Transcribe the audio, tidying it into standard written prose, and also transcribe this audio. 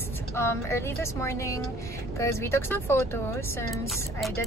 Early this morning because we took some photos since I did.